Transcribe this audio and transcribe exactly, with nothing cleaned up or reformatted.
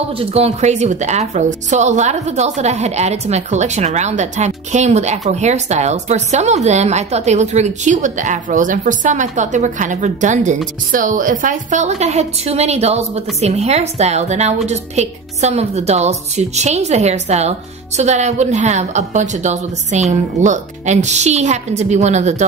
Was just going crazy with the afros. So a lot of the dolls that I had added to my collection around that time came with afro hairstyles. For some of them, I thought they looked really cute with the afros, and for some, I thought they were kind of redundant. So if I felt like I had too many dolls with the same hairstyle, then I would just pick some of the dolls to change the hairstyle so that I wouldn't have a bunch of dolls with the same look. And she happened to be one of the dolls.